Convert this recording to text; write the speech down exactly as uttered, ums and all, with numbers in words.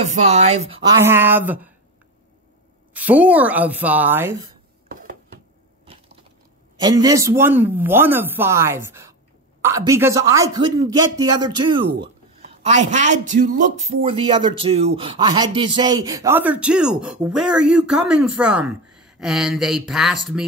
Five. I have four of five. And this one, one of five. Uh, because I couldn't get the other two. I had to look for the other two. I had to say, other two, where are you coming from? And they passed me.